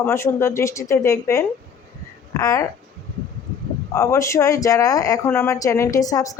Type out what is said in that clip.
ক্ষমা সুন্দর দৃষ্টিতে দেখবেন। আর অবশ্যই যারা এখন আমার চ্যানেলটি সাবস্ক্রাইব